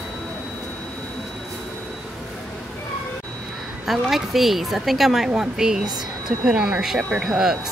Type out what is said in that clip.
I like these. I think I might want these to put on our shepherd hooks.